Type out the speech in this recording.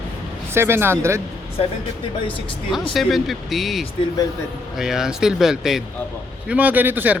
700? 750 by 16. Ah, 750. Steel belted. Ayan, steel belted. Opo. Yung mga ganito, sir,